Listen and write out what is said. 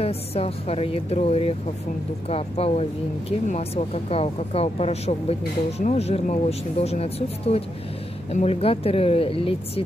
Сахар, ядро ореха, фундука, половинки, масло какао, какао-порошок быть не должно, жир молочный должен отсутствовать, эмульгаторы,